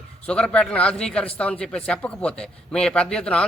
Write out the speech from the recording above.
Sugar ఫ్యాక్టరీని ఆధునీకరిస్తామని చెప్పి చెప్పకపోతే మేము పెద్ద ఎత్తున.